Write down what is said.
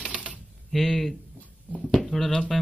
हे थोडं रफ आहे.